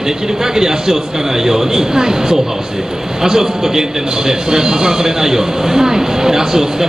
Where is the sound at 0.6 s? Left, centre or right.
Centre.